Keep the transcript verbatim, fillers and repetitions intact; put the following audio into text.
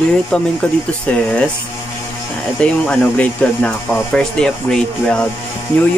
Pamin ko dito, sis. Ito yung ano, grade twelve na ako. First day of grade twelve. New